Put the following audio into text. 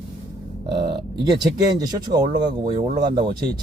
이게 제게 이제 쇼츠가 올라가고 뭐 올라간다고 제.